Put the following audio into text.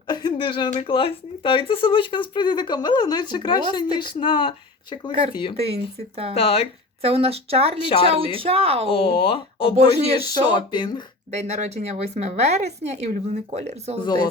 Дуже вони класні. Так, ця собачка насправді така мила, навіть ще краще, Хвостик. ніж на чек-листі. Картинці, так. Так. Це у нас Чарлі Чарлі. Чау-Чау. О, обожнює шопінг. День народження 8 вересня і улюблений колір золотий.